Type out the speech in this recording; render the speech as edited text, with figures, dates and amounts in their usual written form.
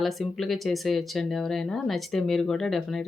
సింపుల్గా చేసేయచ్చండి ఎవరైనా. నచ్చితే మీరు కూడా డెఫినెట్గా.